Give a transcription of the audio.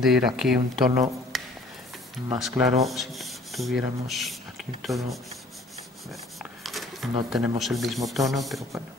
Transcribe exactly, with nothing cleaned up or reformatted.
Aquí un tono más claro, si tuviéramos aquí un tono, no tenemos el mismo tono, pero bueno.